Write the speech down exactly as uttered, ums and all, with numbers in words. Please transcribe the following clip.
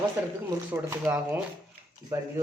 அவசரத்துக்கு முறுக்கு சுடுறதுக்கு ஆகும். இப்போ இது.